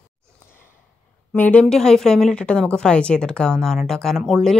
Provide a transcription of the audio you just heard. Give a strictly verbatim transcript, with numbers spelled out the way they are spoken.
Medium to high ഫ്ലെയിമിലിട്ടിട്ട് നമുക്ക് fry ചെയ്തെടുക്കാവുന്നതാണ് കേട്ടോ. കാരണം ഉള്ളിൽ.